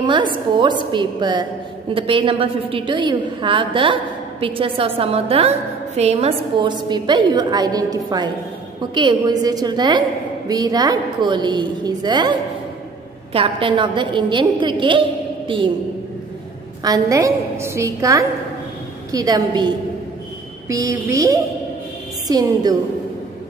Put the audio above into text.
Famous sports people. In the page number 52, you have the pictures of some of the famous sports people you identify. Okay, who is the children? Virat Kohli. He is a captain of the Indian cricket team. And then Srikanth Kidambi, PV Sindhu.